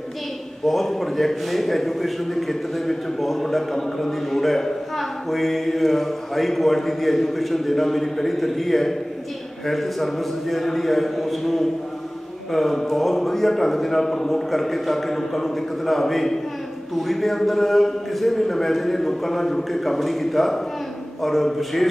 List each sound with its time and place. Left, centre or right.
0.7 s a man's voice: centre